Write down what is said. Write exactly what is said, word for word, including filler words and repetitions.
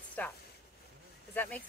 Stop. Does that make